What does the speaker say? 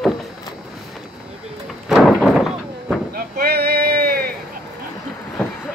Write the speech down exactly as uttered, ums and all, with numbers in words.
¡No puede!